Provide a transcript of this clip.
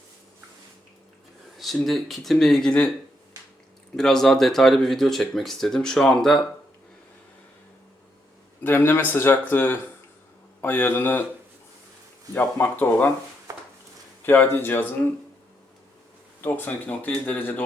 Şimdi kitimle ilgili biraz daha detaylı bir video çekmek istedim. Şu anda demleme sıcaklığı ayarını yapmakta olan PID cihazının 92.7 derecede.